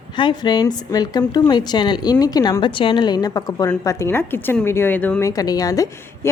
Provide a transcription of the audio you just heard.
Hi friends, welcome to my channel. இன்றைக்கி நம்ம சேனலில் என்ன பார்க்க போகிறோன்னு பார்த்தீங்கன்னா, கிச்சன் வீடியோ எதுவுமே கிடையாது.